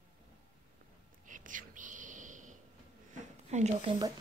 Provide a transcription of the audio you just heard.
It's me. I'm joking, but.